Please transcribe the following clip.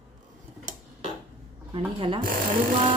आणि ह्याला हळूवार.